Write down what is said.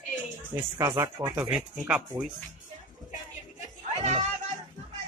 Tem esse casaco corta-vento com capuz. Tá vendo?